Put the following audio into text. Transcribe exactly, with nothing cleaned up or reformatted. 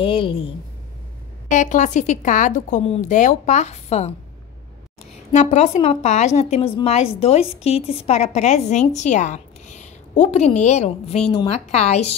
É classificado como um Deo Parfum. Na próxima página temos mais dois kits para presentear. O primeiro vem numa caixa.